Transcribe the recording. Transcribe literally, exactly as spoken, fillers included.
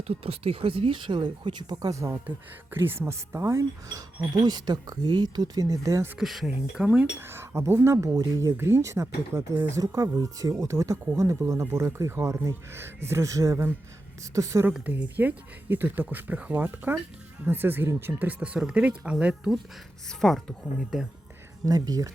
Тут просто їх розвішили, хочу показати. Christmas Time, або ось такий, тут він іде з кишеньками, або в наборі є Грінч, наприклад, е, з рукавицею. От ось такого не було набору, який гарний, з рожевим. сто сорок дев'ять. І тут також прихватка, ну, це з Грінчем триста сорок дев'ять, але тут з фартухом іде набір.